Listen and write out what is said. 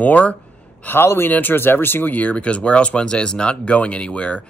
More Halloween intros every single year because Warehouse Wednesday is not going anywhere.